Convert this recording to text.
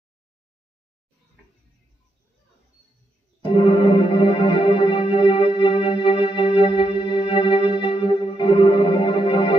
(no speech)